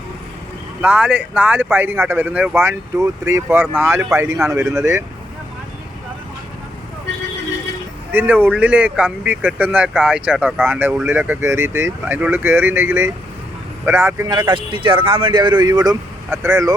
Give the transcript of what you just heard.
നാല് പൈലിംഗ് ആട്ടോ വരുന്നത്. 1 2 3 4 4 പൈലിംഗ് ആണ് വരുന്നത്. ഇതിന്റെ ഉള്ളിൽ കമ്പി കെട്ടുന്ന കാഴ്ച കേട്ടോ കാണണ്ടേ. ഉള്ളിലൊക്കെ കയറിയിട്ട് അതിന്റെ ഉള്ളിൽ കയറിയിട്ടുണ്ടെങ്കിൽ ഒരാൾക്ക് ഇങ്ങനെ കഷ്ടിച്ച് ഇറങ്ങാൻ വേണ്ടി അവർ ഒഴിവിടും, അത്രയേ ഉള്ളൂ.